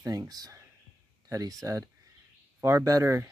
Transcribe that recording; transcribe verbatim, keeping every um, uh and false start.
Things, Teddy said. Far better.